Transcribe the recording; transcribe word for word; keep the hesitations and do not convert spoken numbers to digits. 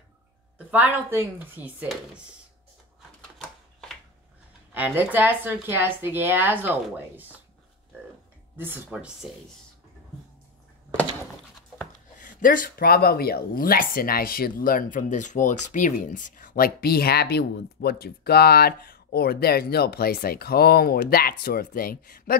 The final thing he says, and it's as sarcastic as always. Uh, this is what he says. There's probably a lesson I should learn from this whole experience, like be happy with what you've got, or there's no place like home, or that sort of thing. But